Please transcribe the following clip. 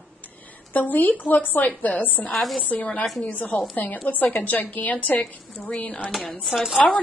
The leek looks like this, and obviously we're not going to use the whole thing. It looks like a gigantic green onion. So I've already